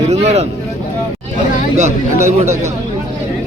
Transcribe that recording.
200. ഇതാ 250.